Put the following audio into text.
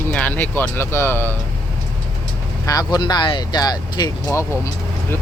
งานให้ก่อนแล้วก็ หาคนได้จะเชกหัวผมหรือ